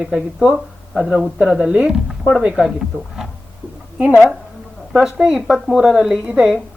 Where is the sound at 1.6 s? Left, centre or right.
Centre.